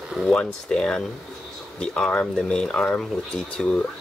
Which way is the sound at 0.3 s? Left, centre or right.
Centre.